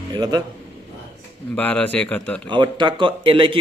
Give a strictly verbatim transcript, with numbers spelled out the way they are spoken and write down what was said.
हेर त। बाह्र सय एकहत्तर। अब टक्क यसलाई के।